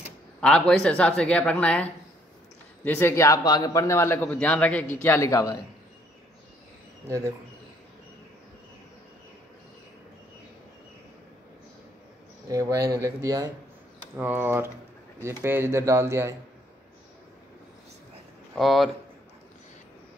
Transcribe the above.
आपको इस हिसाब से गैप रखना है जैसे कि आपको आगे पढ़ने वाले को भी ध्यान रखे कि क्या लिखा हुआ है। ये देखो, ये भाई ने लिख दिया है और ये पेज इधर डाल दिया है। और।